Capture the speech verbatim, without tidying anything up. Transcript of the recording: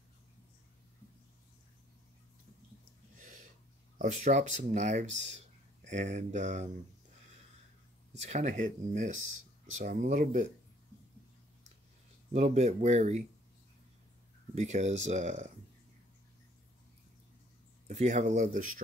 I've stropped some knives, and um, it's kinda hit and miss. So I'm a little bit, little bit wary because uh, if you have a leather strap,